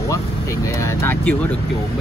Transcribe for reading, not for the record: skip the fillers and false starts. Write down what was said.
Thì người ta chưa có được chuộng.